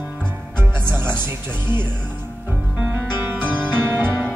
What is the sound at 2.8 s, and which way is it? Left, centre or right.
Music, right.